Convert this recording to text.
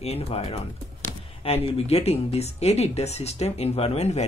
Environ, and you'll be getting this edit the system environment.